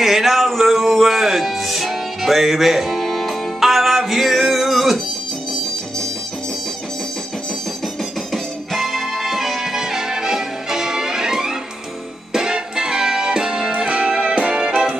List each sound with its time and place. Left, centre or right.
0.0 s music: centre
8.3 s music: centre; by 13.7 s right
13.8 s music: right